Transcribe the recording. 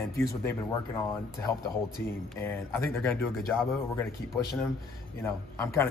Infuse what they've been working on to help the whole team. And I think they're going to do a good job of it. We're going to keep pushing them. You know, I'm kind of